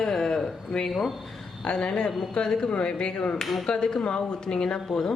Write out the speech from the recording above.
வேகும். அதனால் முக்காதுக்கு மாவு ஊற்றுனீங்கன்னா போதும்.